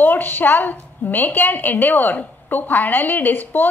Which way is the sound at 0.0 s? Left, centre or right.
Left.